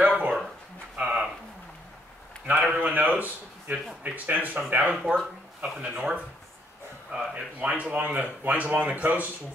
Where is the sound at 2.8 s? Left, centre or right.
Right.